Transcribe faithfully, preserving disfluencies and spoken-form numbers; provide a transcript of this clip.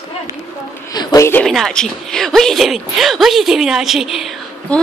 What are you doing, Archie? What are you doing? What are you doing, Archie?